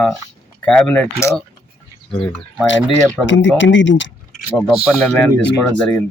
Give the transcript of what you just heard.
క్యాబినెట్లో మా ఎన్డీఏ ప్రభుత్వం ఒక గొప్ప నిర్ణయాన్ని తీసుకోవడం జరిగింది.